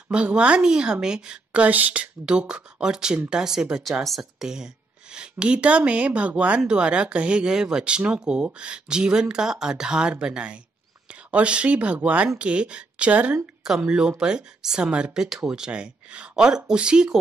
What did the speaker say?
भगवान ही हमें कष्ट, दुख और चिंता से बचा सकते हैं। गीता में भगवान द्वारा कहे गए वचनों को जीवन का आधार बनाएं और श्री भगवान के चरण कमलों पर समर्पित हो जाएं और उसी को।